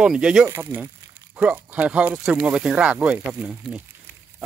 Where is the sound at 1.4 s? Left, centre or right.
Centre.